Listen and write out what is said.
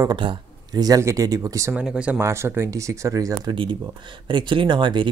কথা, ৰিজাল্ট কেতিয়া দিব? কিছুমানে কৈছে মাৰ্চৰ 26ত ৰিজাল্টটো দি দিব, বাট একচুৱেলি নহয়।